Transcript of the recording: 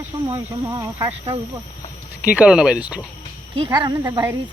সময় সময় 5টা হইব। কি কারণে বাইরে ছিল? কি কারণে তো বাইরে?